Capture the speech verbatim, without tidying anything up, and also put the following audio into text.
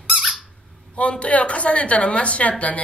ほんとよ、重ねたらマシやったね。